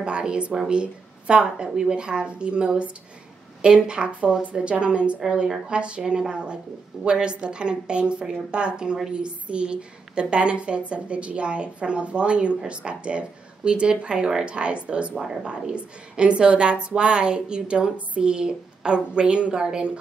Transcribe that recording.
Bodies where we thought that we would have the most impactful, to the gentleman's earlier question about like where's the kind of bang for your buck and where do you see the benefits of the GI from a volume perspective, we did prioritize those water bodies. And so that's why you don't see a rain garden.